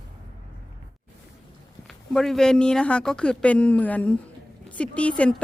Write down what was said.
บริเวณนี้นะคะก็คือเป็นเหมือน city center.